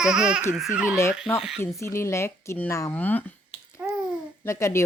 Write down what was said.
จะเฮอกินซีรีแลกเนาะ กินซีรีแลก กินน้ำ แล้วก็เดี๋ยว